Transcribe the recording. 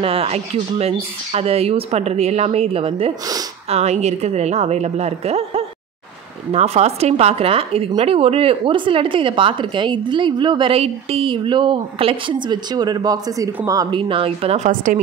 Equipments, அதை use பண்ணுறது எல்லாமே இதில் வந்து இங்கே இருக்கிறதுல எல்லாம் அவைலபிளாக இருக்குது. நான் ஃபர்ஸ்ட் டைம் பார்க்குறேன். இதுக்கு முன்னாடி ஒரு சில இடத்துல இதை பார்த்துருக்கேன். இதில் இவ்வளோ வெரைட்டி, இவ்வளோ கலெக்ஷன்ஸ் வச்சு ஒரு ஒரு பாக்ஸஸ் இருக்குமா அப்படின்னு நான் இப்போ தான் ஃபஸ்ட் டைம்.